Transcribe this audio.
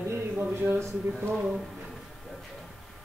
با Visual Studio Code.